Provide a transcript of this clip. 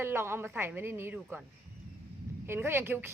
ลองเอามาใส่ไว้ในนี้ดูก่อน เห็นเขายังเ